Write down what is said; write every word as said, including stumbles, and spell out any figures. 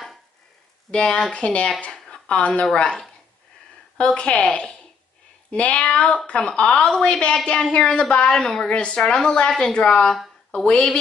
Down, connect on the right. Okay, now come all the way back down here on the bottom, and we're gonna start on the left and draw a wavy